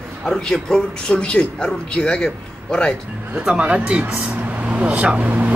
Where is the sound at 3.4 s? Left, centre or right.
Right.